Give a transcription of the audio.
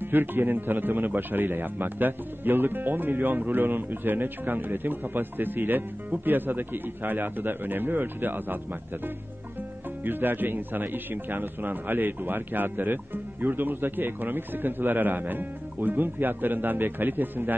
Türkiye'nin tanıtımını başarıyla yapmakta, yıllık 10 milyon rulonun üzerine çıkan üretim kapasitesiyle bu piyasadaki ithalatı da önemli ölçüde azaltmaktadır. Yüzlerce insana iş imkanı sunan Halley duvar kağıtları, yurdumuzdaki ekonomik sıkıntılara rağmen uygun fiyatlarından ve kalitesinden